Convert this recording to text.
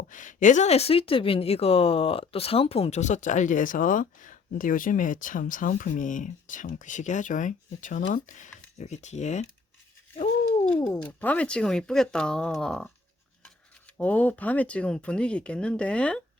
예전에 스위트빈 이거 또 사은품 줬었죠, 알디에서. 근데 요즘에 참 사은품이 참 그 시기하죠. 2,000원. 여기 뒤에. 오, 밤에 찍으면 이쁘겠다. 오, 밤에 찍으면 분위기 있겠는데?